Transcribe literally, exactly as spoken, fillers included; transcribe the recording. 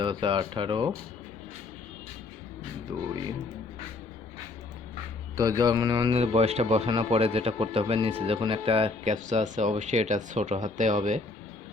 হচ্ছে আঠারো দুই। তো জন্ম নিবন্ধনের বয়সটা বসানোর পরে যেটা করতে হবে, নিচে যখন একটা ক্যাপচা আছে, অবশ্যই এটা ছোট হাতে হবে।